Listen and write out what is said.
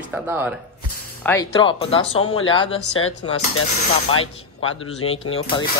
Tá da hora. Aí, tropa, dá só uma olhada, certo? Nas peças da bike. Quadrozinho aí que nem eu falei pra